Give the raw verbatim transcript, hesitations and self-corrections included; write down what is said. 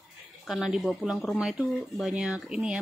Karena dibawa pulang ke rumah itu banyak ini ya.